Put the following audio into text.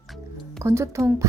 건조통.